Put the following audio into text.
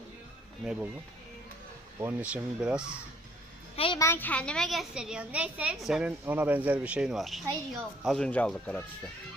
Ne buldun? Onun için biraz. Hayır, ben kendime gösteriyorum. Neyse. Senin ona benzer bir şeyin var. Hayır, yok. Az önce aldık gratiste.